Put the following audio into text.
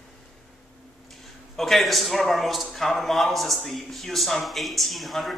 Okay, this is one of our most common models. It's the Hyosung 1800.